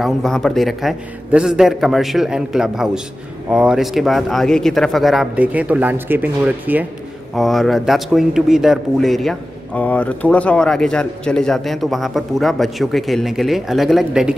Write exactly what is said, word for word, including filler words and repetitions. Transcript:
Ground वहाँ पर दे रखा है। This is their commercial and club house. और इसके बाद आगे की तरफ अगर आप देखें तो लैंडस्केपिंग हो रखी है और that's going to be their pool area. और थोड़ा सा और आगे जा चले जाते हैं तो वहाँ पर पूरा बच्चों के खेलने के लिए अलग अलग डेडिकेटेड।